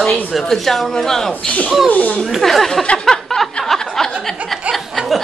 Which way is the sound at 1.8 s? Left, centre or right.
Left.